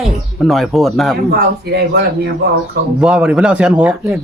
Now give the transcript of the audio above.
มันน้อยโพดนะครับ แม่บ่เอาสิได้บ่ล่ะ แม่บ่เอาเขา บ่ บัดนี้เพิ่นเอา 160,000